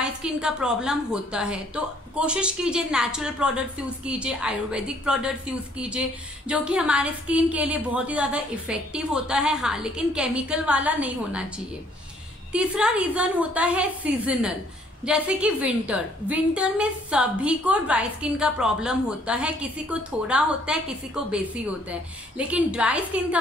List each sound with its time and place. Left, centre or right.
0.0 s a woman's voice: centre
12.5 s a woman's voice: centre